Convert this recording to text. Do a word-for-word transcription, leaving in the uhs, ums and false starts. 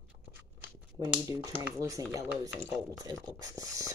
When you do translucent yellows and golds, it looks so